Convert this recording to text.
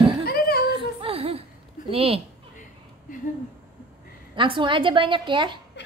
Nih. Langsung aja banyak ya.